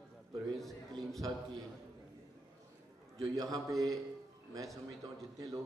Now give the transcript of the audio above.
परवेज़ कलीम साहब की, जो यहाँ पे मैं समझता हूँ जितने लोग।